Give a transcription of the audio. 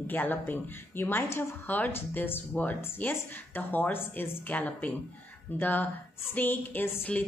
Galloping. You might have heard these words. Yes, the horse is galloping. The snake is slithering.